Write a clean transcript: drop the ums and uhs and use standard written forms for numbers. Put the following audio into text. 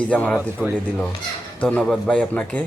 এই যে আমার হাতে তুলে দিল। ধন্যবাদ ভাই আপনাকে।